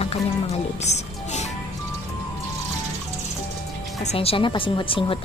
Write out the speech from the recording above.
Ang kanyang mga leaves. Pasensya na, pasinghot-singhot.